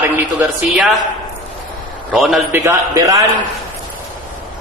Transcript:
Lito Garcia, Ronald Beran.